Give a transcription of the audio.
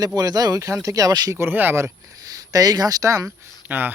পড়ে যায়, ওইখান থেকে আবার শিকড় হয়ে আবার। তাই এই ঘাসটা।